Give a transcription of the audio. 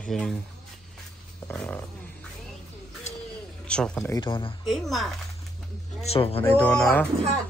Hianin chaw kan ei dawn a, chaw kan ei dawn a.